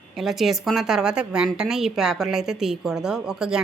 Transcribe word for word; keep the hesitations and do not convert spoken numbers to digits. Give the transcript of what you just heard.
ఇలా చేసుకున్న తర్వాత వెంటనే ఈ పేపర్లు అయితే తీయకూడదు. ఒక గంట.